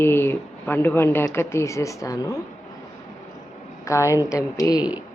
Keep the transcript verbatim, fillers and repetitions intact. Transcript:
పండు పండాక తీసేస్తాను. కాయను తెంపి.